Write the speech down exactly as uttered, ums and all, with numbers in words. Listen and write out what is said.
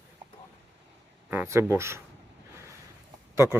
А, це Bosch. Також.